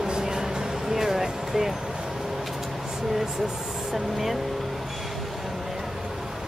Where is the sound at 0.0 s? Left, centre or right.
Right.